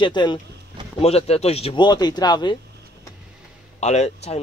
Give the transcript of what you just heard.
Ten, może to źdźbło tej trawy, ale całym.